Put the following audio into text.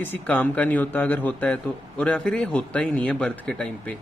किसी काम का नहीं होता अगर होता है तो, और या फिर ये होता ही नहीं है बर्थ के टाइम पे।